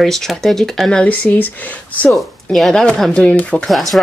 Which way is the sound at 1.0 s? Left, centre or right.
Centre.